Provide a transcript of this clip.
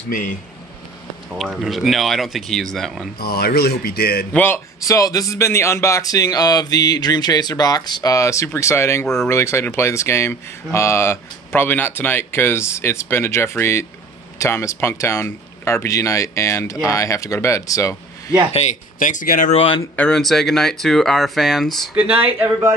Me. Oh, I remember that. No, I don't think he used that one. Oh, I really hope he did. Well, so this has been the unboxing of the Dream Chaser box. Super exciting. We're really excited to play this game. Probably not tonight because it's been a Jeffrey Thomas Punktown RPG night, and I have to go to bed. So, yeah. Hey, thanks again, everyone. Everyone say goodnight to our fans. Good night, everybody.